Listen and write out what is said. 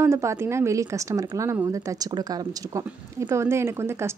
வந்து பார்த்திங்கன்னா வெளி கஸ்டமருக்கெல்லாம் நம்ம வந்து தச்சு கொடுக்க ஆரம்பிச்சிருக்கோம். இப்போ வந்து எனக்கு வந்து.